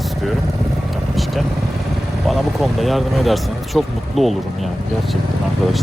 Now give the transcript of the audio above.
İstiyorum yapmışken. Bana bu konuda yardım ederseniz çok mutlu olurum yani gerçekten arkadaşlar.